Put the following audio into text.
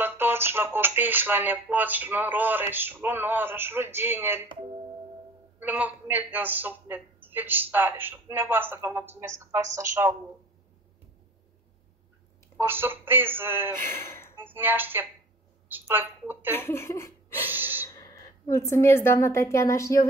La toți, și la copii, și la nepoți, și la norore, și la noră, și la gineri. Le mulțumesc din suflet. Felicitare și dumneavoastră vă mulțumesc că faceți așa o surpriză neaștept și plăcută. Mulțumesc, doamna Tatiana, și eu.